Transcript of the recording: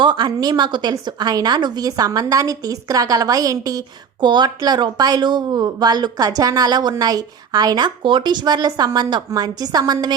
అన్నీ మాకు తెలుసు. అయినా నువ్వు ఈ సంబంధాన్ని తీసుకురాగలవా ఏంటి? కోట్ల రూపాయలు వాళ్ళు ఖజానాలో ఉన్నాయి. ఆయన కోటీశ్వర్ల సంబంధం మంచి సంబంధమే.